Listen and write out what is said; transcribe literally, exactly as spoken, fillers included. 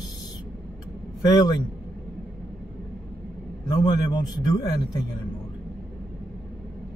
Failing. Nobody wants to do anything anymore.